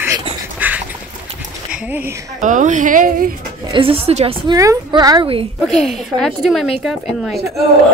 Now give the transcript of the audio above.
Hey. Oh, hey. Is this the dressing room? Where are we? Okay, I have to do my makeup in like.